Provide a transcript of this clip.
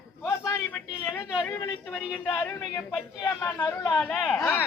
கோசாரிப்பட்டியில் எழுந்து அருள்வளித்து வருகின்ற அருள்மிகு பச்சையம்மன் அருளால.